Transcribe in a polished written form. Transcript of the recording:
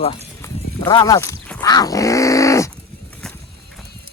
रानात.